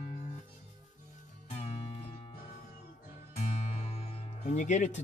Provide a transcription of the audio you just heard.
When you get it to